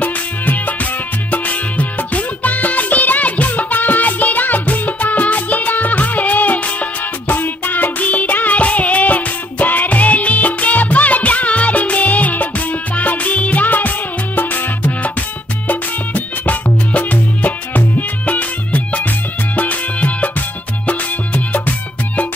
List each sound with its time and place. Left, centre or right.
0.0 s music: left